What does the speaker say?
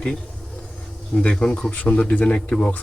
দেখুন খুব সুন্দর ডিজাইনের একটি বক্স।